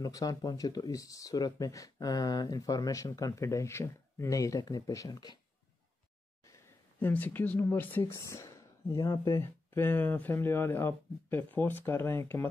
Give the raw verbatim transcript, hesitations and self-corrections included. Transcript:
नुकसान पहुंचे, तो इस सूरत में इंफॉर्मेशन कॉन्फिडेंशियल नहीं रखनी पेशेंट की। M C Qs number six, यहाँ पे फैमिली वाले आप पे फोर्स कर रहे हैं कि।